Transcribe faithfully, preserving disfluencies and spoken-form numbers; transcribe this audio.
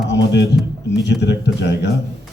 আমাদের নিজেদের একটা জায়গা।